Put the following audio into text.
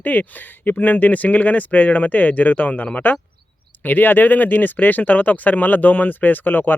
ఇప్పుడు నేను దీన్ని సింగిల్గానే స్ప్రే చేయడం అయితే జరుగుతూ ఉందన్నమాట. ఇది అదేవిధంగా దీన్ని స్ప్రే చేసిన తర్వాత ఒకసారి మళ్ళీ దోమందు స్ప్రే చేసుకోవాలి. ఒక